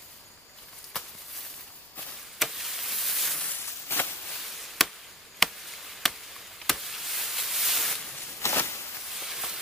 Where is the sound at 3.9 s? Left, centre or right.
Left.